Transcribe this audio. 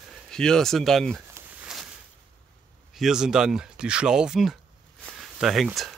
Hier sind dann die Schlaufen. Da hängt